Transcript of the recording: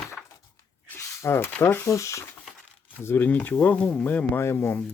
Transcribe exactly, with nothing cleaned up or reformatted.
А також, зверніть увагу, ми маємо.